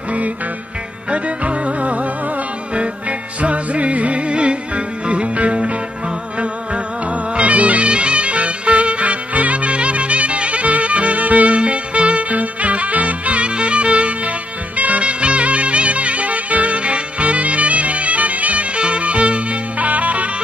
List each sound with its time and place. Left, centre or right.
1.1 s music: right